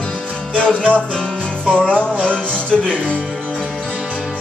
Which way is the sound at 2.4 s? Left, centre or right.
Left.